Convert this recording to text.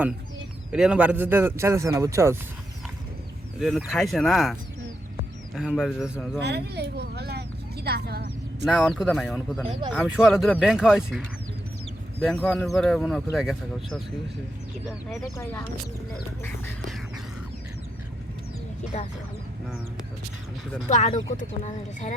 এটা যেন বাড়িতে যেতে চাইতেছে না, বুঝছস? এটা যেন খাইছে না, এখন বাড়িতে যাচ্ছে না। না, অনক্ষুদা নাই, অনক্ষুদা নাই। আমি সোয়ালে দূরে ব্যাংক খাওয়াইছি, ব্যাংক খাওয়ানোর পরে মনে হয় ক্ষুদা গেছে, বুঝছস কি হয়েছে? না, অনক্ষুদা নাই। তো আরো কত কোন।